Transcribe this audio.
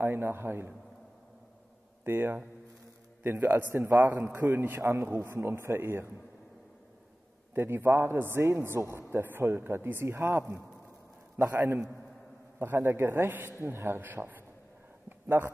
Einer heilen, der, den wir als den wahren König anrufen und verehren, der die wahre Sehnsucht der Völker, die sie haben, nach einer gerechten Herrschaft, nach